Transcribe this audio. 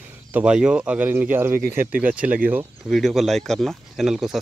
तो भाइयों अगर इनकी अरवी की खेती भी अच्छी लगी हो तो वीडियो को लाइक करना, चैनल को।